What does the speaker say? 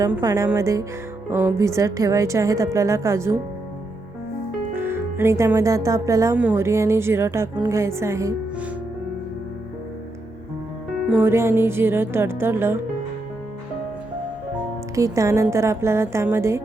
गरम पाण्यामध्ये भिजत ठेवायचे आहेत आपल्याला काजू. आणि त्यामध्ये आता आपल्याला मोहरी आणि जिरं टाकून घ्यायचं आहे. मोहरी आणि जिरं तडतडलं की त्यानंतर आपल्याला त्यामध्ये.